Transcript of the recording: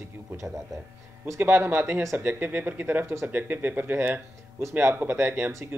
पूछा जाता है। उसके बाद हम आते हैं सब्जेक्टिव पेपर की तरफ। तो सब्जेक्टिव पेपर जो है उसमें आपको पता है कि MCQ।